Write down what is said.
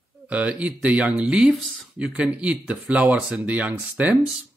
Eat the young leaves. You can eat the flowers and the young stems.